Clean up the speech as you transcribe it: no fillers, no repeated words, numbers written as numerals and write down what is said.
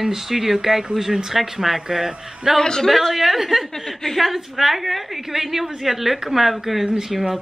In de studio kijken hoe ze hun tracks maken. Nou, Rebellion. We gaan het vragen. Ik weet niet of het gaat lukken, maar we kunnen het misschien wel.